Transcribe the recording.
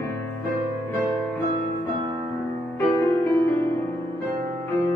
(no speech)